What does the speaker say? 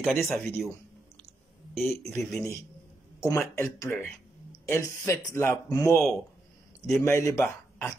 Regardez sa vidéo et revenez. Comment elle pleure. Elle fête la mort de Maëleba à